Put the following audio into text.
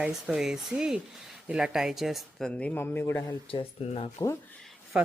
రైస్తో వేసి ఇలా టై చేస్తుంది. మమ్మీ కూడా హెల్ప్ చేస్తుంది నాకు.